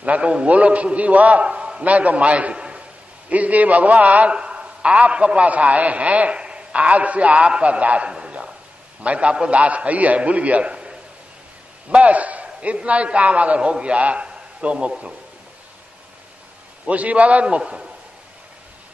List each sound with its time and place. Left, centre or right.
0.0 s a man's voice: right
8.1 s a sound: right
9.0 s a man's voice: right
11.9 s a man's voice: right
16.8 s a man's voice: right
17.6 s a man's voice: right